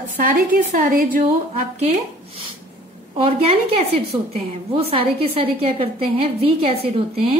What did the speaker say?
सारे के सारे जो आपके ऑर्गेनिक एसिड्स होते हैं वो सारे के सारे क्या करते हैं, वीक एसिड होते हैं।